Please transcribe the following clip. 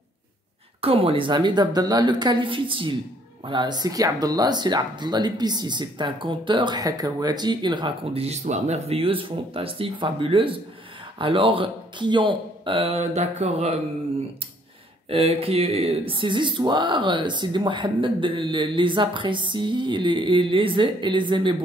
Comment les amis d'Abdallah le qualifient-ils? Voilà, c'est qui Abdallah? C'est Abdallah l'épicier. C'est un conteur, حكواتي, il raconte des histoires merveilleuses, fantastiques, fabuleuses. Alors, qui ont, d'accord, ces histoires, Sidi Mohamed les apprécie et les aimait.